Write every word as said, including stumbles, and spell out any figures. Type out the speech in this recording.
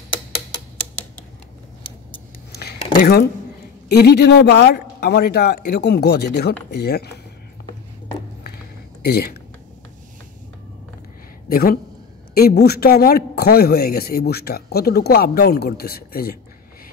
দেখুন এই রিটেনার বার আমার এটা এরকম গজে, দেখুন এই যে এই যে দেখুন এই বুশটা আমার ক্ষয় হয়ে গেছে, এই বুশটা কতটুকু আপ ডাউন করতেছে, এই যে।